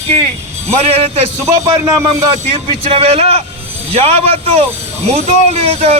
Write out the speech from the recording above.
మరి ఏదైతే శుభ పరిణామంగా తీర్పిచ్చిన వేళ యావత్తు ముధోల్.